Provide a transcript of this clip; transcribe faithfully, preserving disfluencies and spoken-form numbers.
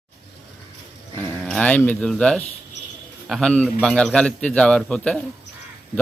I Mridul Das. এখন বাঙালখালিতে যাওয়ার পথে।